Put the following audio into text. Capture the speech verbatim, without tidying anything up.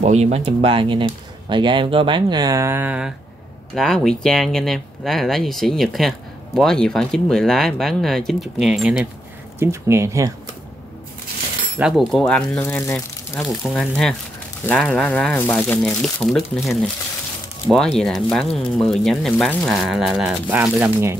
Bộ gì bán trăm ba nha anh em. Ngoài ra em có bán à, lá ngụy trang nha anh em, lá là lá như sĩ Nhật ha, bó gì khoảng chín mươi lá em bán chín mươi ngàn nha anh em, chín mươi ngàn ha. Lá bồ cô anh luôn anh em, lá bồ cô anh ha, lá lá lá bao cho anh em đứt không đứt nữa ha anh em. Bó gì là em bán mười nhánh em bán là là là ba mươi lăm ngàn.